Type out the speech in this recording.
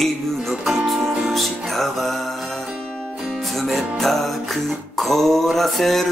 犬の靴下は冷たく凍らせる。